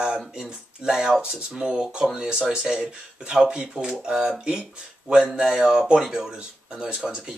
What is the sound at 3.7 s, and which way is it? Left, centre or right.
Speech, centre.